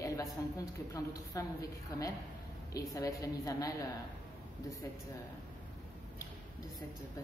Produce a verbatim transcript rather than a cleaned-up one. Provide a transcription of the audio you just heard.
Elle va se rendre compte que plein d'autres femmes ont vécu comme elle, et ça va être la mise à mal de cette, de cette.